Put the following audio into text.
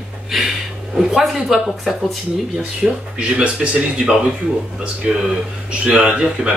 On croise les doigts pour que ça continue, bien sûr. Puis j'ai ma spécialiste du barbecue, hein, parce que je tiens à dire que ma